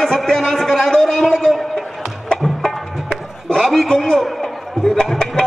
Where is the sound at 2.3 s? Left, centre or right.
Centre.